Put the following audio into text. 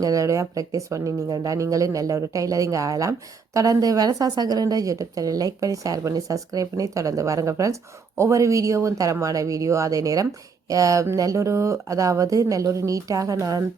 நல்லபடியாக ப்ராக்டிஸ் பண்ணினீங்கன்னா நீங்களும் நல்ல ஒரு டைலரிங் ஆகலாம். தொடர்ந்து வனசா சங்கரன்ற YouTube channel like பண்ணி, ஷேர் பண்ணி, சப்ஸ்கிரைப் பண்ணி தொடர்ந்து வாருங்க ஃப்ரெண்ட்ஸ். ஒவ்வொரு வீடியோவும் தரமான வீடியோ. அதே நேரம் நல்லொரு, அதாவது நல்லொரு நீட்டாக நான்.